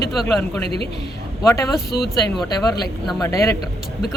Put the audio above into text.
ಖಂಡಿತವಾಗ್ಲೂ ಅಂದ್ಕೊಂಡಿದ್ದೀವಿ, whatever suits and whatever like ನಮ್ಮ ಡೈರೆಕ್ಟರ್, because.